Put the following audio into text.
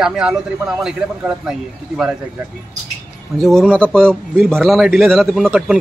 आम्ही आलो तरी पण आम्हाला इकडे पण कळत नाहीये किती भरायचं एक्झॅक्टली. म्हणजे वरून आता बिल भरला नाही, डिले झाला, ते पुन्हा कट पण.